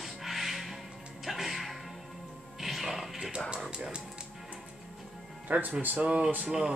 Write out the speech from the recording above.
Get that arm again. Darts move so slow.